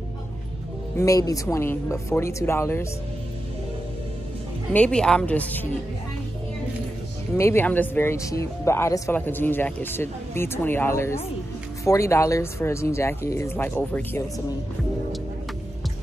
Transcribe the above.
Maybe 20, but $42. Maybe I'm just cheap. Maybe I'm just very cheap, but I just feel like a jean jacket should be $20. $40 for a jean jacket is like overkill to me.